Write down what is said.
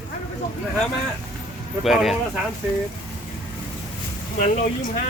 นะครับแม่ เบอร์เนี่ย โลละ30มันโล25